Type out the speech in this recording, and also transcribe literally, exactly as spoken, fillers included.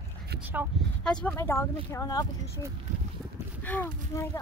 So I have to put my dog in the kennel now because she, oh my God.